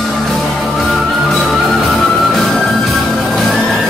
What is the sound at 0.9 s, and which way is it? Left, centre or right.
Music, centre.